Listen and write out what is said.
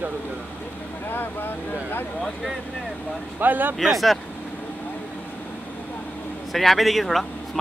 भाई left. Yes sir. Sir यहाँ पे देखिए थोड़ा।